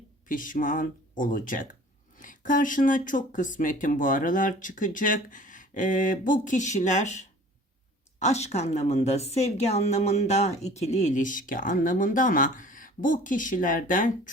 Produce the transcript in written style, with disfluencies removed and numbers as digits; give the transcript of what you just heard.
Pişman olacak. Karşına çok kısmetin bu aralar çıkacak. Bu kişiler aşk anlamında, sevgi anlamında, ikili ilişki anlamında ama bu kişilerden